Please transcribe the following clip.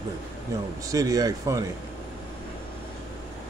But, you know, the city act funny.